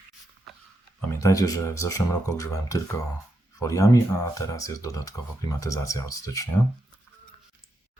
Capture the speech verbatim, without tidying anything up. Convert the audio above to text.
Pamiętajcie, że w zeszłym roku ogrzewałem tylko foliami, a teraz jest dodatkowo klimatyzacja od stycznia.